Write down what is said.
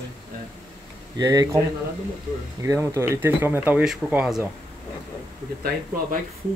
É. E aí como? Engrena lá do motor. Engrena o motor. E teve que aumentar o eixo por qual razão? Porque tá indo pra uma bike full.